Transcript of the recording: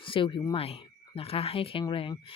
เซลล์ผิวใหม่นะคะ ให้แข็งแรง